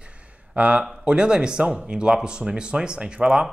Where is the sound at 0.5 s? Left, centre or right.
Right.